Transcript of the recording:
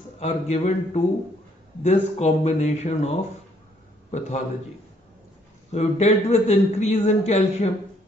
Are given to this combination of pathology. So you dealt with increase in calcium.